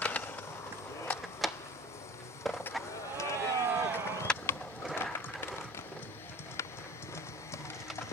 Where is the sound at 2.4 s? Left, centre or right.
Centre.